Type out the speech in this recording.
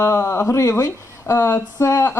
гривень. Це